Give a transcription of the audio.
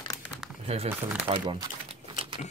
Okay, for the fried one.